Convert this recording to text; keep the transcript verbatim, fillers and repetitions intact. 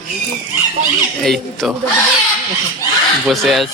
এই তো বসে আছে।